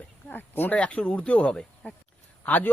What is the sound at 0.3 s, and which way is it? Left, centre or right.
Speech, left.